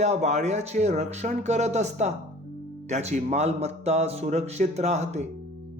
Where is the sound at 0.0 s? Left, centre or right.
Right.